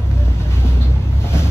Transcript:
(no speech)